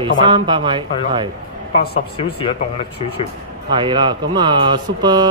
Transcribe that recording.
同埋 300米，係啦，80小時嘅動力儲存。係啦，咁啊 Super。